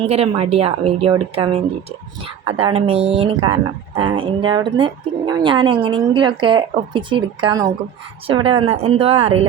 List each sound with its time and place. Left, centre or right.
0.0 s speech: right